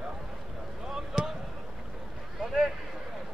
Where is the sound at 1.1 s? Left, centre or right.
Centre.